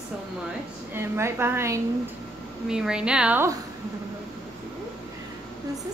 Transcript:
So much. And right behind me right now, I don't know if you can see it, this is